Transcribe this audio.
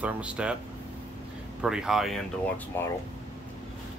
Thermostat, pretty high-end deluxe model.